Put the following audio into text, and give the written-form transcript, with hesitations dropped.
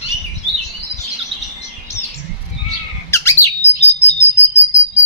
(no speech)